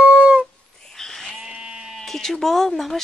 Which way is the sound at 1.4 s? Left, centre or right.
Centre.